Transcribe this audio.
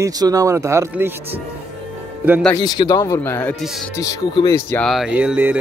Niet zo nauw aan het hart ligt. De dag is gedaan voor mij. Het is goed geweest. Ja, heel leren.